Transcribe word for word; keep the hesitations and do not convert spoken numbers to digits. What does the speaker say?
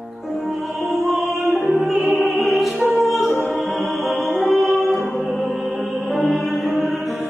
Колечко золотое.